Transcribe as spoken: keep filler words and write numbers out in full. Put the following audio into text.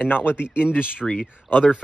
And not what the industry, other